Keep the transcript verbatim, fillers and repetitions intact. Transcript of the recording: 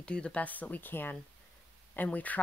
Do the best that we can, and we try.